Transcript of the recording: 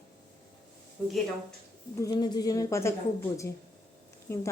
Get out. দুজনে দুজনের কথা খুব বোঝে, কিন্তু।